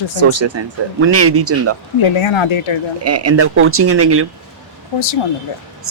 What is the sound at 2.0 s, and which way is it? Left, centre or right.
Speech, left.